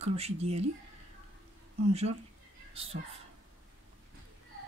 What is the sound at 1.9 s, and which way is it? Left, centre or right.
Speech, centre.